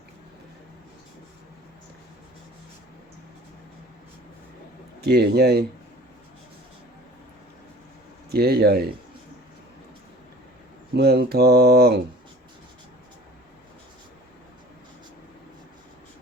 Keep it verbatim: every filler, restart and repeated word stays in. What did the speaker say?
เก้ใหญ่ เก๋ใหญ่ เมืองทอง